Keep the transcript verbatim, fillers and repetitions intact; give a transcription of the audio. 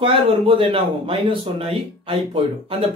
வரும்போது என்ன ஆகும்? மைனஸ் ஒன் ஆகி ஐ போயிடும். அந்த.